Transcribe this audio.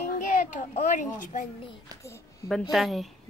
तो ऑरेंज बनता है।